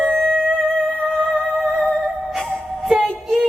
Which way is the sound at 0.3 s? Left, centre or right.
Right.